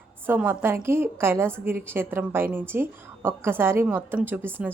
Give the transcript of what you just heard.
So మొత్తానికి కైలాసగిరి క్షేత్రం పైనుంచి ఒక్కసారి మొత్తం చూపిస్తున్న.